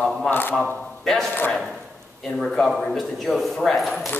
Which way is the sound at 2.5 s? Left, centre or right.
Centre.